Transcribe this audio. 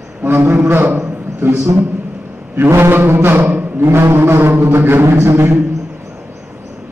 మనందరం కూడా తెలుసు. ఇవాళ కొంత నిన్న మొన్న కొంత గర్వించింది.